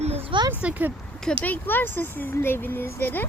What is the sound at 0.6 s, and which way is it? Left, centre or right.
Speech, right.